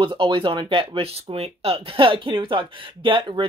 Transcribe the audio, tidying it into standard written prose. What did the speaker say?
Was always on a get rich screen. I can't even talk. Get rich.